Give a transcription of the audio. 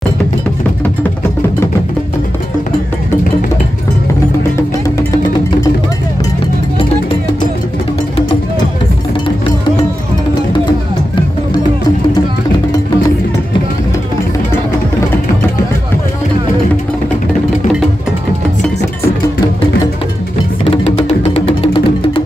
(no speech)